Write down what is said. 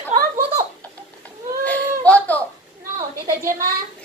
Ah, photo! Photo! No, Tita Gemma.